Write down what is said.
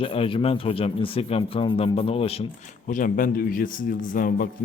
Ercüment Hocam Instagram kanalından bana ulaşın. Hocam ben de ücretsiz yıldızname baktım.